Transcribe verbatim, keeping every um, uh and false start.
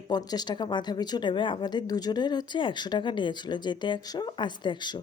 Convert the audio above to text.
পঞ্চাশ টাকা মাথা পিছু নেবে। আমাদের দুজনের হচ্ছে একশো টাকা নিয়েছিল, যেতে একশো আসতে একশো।